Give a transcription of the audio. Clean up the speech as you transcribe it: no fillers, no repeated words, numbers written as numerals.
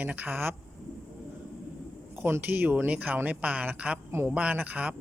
นะครับ คนที่อยู่ในเขาในป่านะครับ หมู่บ้านนะครับ